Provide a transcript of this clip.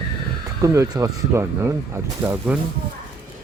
특급 열차가 서지도 않는 아주 작은.